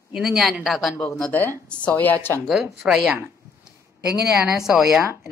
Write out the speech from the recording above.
ഇന്ന് ഞാൻ ഉണ്ടാക്കാൻ പോകുന്നത് സോയാ ചങ്ക് ഫ്രൈ ആണ്. എങ്ങനെയാണ് സോയ?